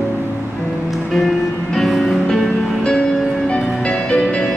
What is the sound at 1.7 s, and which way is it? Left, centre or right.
Music, centre.